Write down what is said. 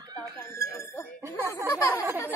Ketawa candy.